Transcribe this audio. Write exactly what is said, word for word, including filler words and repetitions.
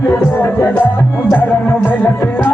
ధరను వెలసిన.